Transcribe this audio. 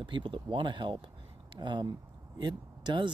The people that want to help, it does.